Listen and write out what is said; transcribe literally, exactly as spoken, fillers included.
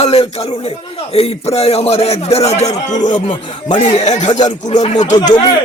খালের কারণে এই প্রায় আমার এক দেড় হাজার কুড়ো, মানে এক হাজার কুড়ার মতো জমি।